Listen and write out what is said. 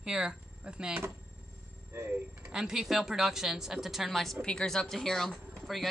Here with me. Hey. MP Fail Productions. I have to turn my speakers up to hear them for you guys.